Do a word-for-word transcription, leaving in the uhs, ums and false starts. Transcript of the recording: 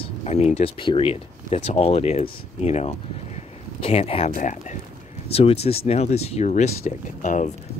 I mean, just period. That's all it is, you know. Can't have that. So it's this now this heuristic of